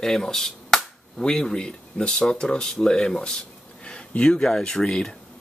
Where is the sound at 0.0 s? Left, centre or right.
Centre.